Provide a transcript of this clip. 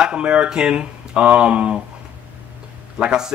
American, like I said.